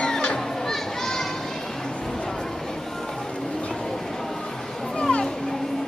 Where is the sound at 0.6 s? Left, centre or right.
Centre.